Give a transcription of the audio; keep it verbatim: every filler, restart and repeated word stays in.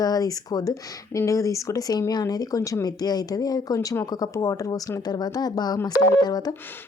తీసుకోవద్దు. నిండుగా తీసుకుంటే సేమియా అనేది కొంచెం మెత్తగా అవుతుంది. అది కొంచెం ఒక కప్పు వాటర్ పోసుకున్న తర్వాత అది బాగా మసిలిన తర్వాత.